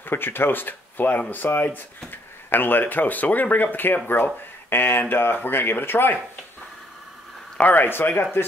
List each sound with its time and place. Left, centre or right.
0.0 s speech: left
7.5 s speech: left